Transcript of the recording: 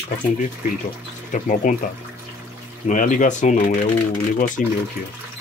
Tá com defeito, ó. Tá com mau contato. Não é a ligação não, é o negocinho meu aqui, ó.